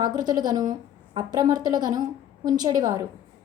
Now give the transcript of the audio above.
జాగృతులుగను అప్రమత్తులుగను ఉంచెడివారు.